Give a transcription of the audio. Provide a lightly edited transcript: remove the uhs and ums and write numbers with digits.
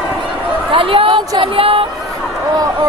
Talion, talion.